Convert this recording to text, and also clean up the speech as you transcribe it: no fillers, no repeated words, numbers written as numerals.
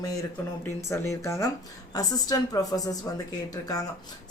இருக்கணும் அப்படின்னு சொல்லியிருக்காங்க. அசிஸ்டன்ட் ப்ரொஃபஸர்ஸ் வந்து கேட்டிருக்காங்க.